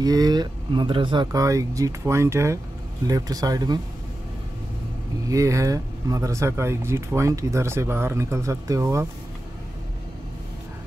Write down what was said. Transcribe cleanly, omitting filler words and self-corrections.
ये मदरसा का exit point है लेफ्ट साइड में। ये है मदरसा का एग्जिट पॉइंट, इधर से बाहर निकल सकते हो आप।